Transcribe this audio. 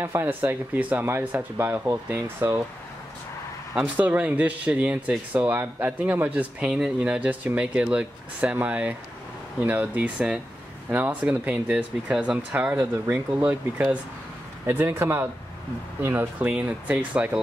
Can't find a second piece, so I might just have to buy a whole thing. So I'm still running this shitty intake, so I think I'm gonna just paint it, you know, just to make it look semi, you know, decent. And I'm also gonna paint this because I'm tired of the wrinkle look, because it didn't come out, you know, clean. It takes like a